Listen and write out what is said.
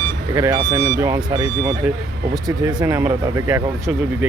এখানে আছেন। বিমান স্যার ইতিমধ্যে উপস্থিত হয়েছেন। আমরা তাদেরকে এক অংশ যদি।